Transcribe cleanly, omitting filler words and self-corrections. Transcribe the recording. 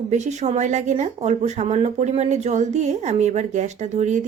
বেশি সময় লাগে না, অল্প সামান্য পরিমাণে জল দিয়ে আমি এবার গ্যাসটা ধরিয়ে।